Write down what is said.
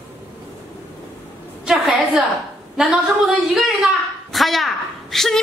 这孩子难道是木头一个人的？他呀，是你。